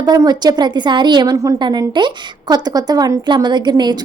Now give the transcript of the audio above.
వచ్చే ప్రతిసారి ఏమనుకుంటానంటే కొత్త కొత్త వంటలు అమ్మ దగ్గర.